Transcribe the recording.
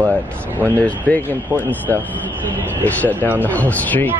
But when there's big important stuff, they shut down the whole street.